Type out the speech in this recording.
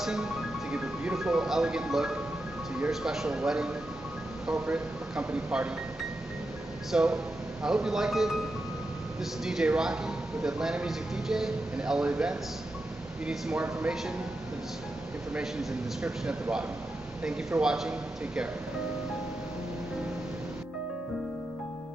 To give a beautiful, elegant look to your special wedding, corporate, or company party. So I hope you liked it. This is DJ Rocky with Atlanta Music DJ and LO Events. If you need some more information, the information is in the description at the bottom. Thank you for watching. Take care.